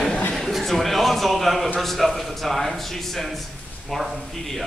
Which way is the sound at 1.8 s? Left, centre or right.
Centre.